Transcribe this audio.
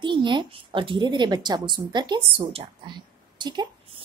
हैं और धीरे धीरे बच्चा वो सुन करके सो जाता है, ठीक है।